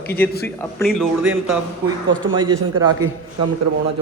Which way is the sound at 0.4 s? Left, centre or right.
Centre.